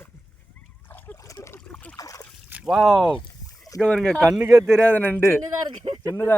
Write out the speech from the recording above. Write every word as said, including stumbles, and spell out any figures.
Wow, இங்க பாருங்க, கண்ணுக்கே தெரியாத நண்டு. சின்னதா இருக்கு. சின்னதா.